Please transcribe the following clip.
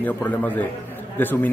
Problemas de suministro.